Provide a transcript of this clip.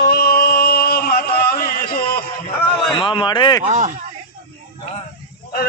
માતા આવી છું. ખમા માડે.